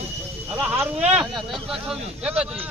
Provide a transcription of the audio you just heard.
હવે હારું હે. 326, 31.